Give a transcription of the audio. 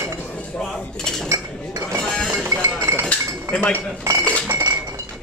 Hey, Mike.